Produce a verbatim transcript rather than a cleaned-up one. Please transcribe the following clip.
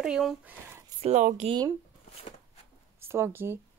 Slogi. Slogi.